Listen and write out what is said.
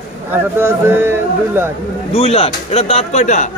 আশা তো আছে 2 লাখ। 2 লাখ। এটা দাঁত কয়টা?